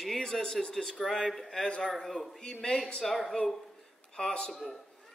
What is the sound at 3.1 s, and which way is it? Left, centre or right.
Speech, centre.